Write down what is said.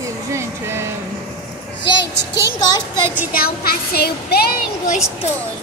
Gente, quem gosta de dar um passeio bem gostoso?